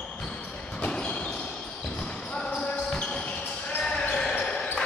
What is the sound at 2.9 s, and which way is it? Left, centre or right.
Basketball bounce, centre.